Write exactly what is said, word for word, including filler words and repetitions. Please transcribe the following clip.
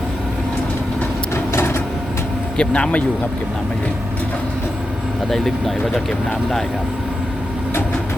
เก็บน้ำไม่อยู่ครับ เก็บน้ำไม่อยู่ ถ้าได้ลึกหน่อยก็จะเก็บน้ำได้ครับ